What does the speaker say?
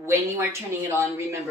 When you are turning it on, remember,